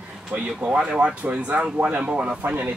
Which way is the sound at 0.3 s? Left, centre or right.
Right.